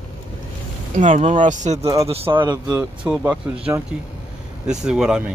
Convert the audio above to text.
Now, remember I said the other side of the toolbox was junky? This is what I mean.